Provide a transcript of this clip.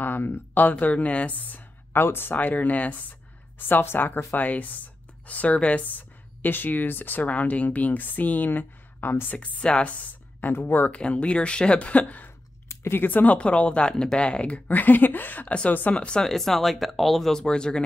Otherness, outsiderness, self-sacrifice, service, issues surrounding being seen, success, and work and leadership. If you could somehow put all of that in a bag, right? So some it's not like that all of those words are going